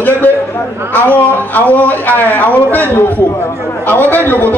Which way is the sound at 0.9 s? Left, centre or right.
Left.